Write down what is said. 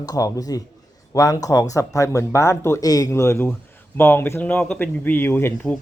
ของดูสิ วางของสับพายเหมือนบ้านตัวเองเลยรู้มองไปข้างนอกก็เป็นวิวเห็นภู